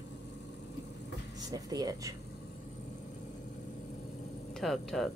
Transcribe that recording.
Sniff the itch. Tug, tug.